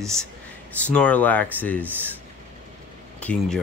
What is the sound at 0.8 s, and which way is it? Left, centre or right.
Speech, centre.